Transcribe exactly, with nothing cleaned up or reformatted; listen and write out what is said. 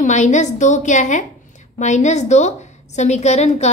Minus दो क्या है, माइनस दो समीकरण का।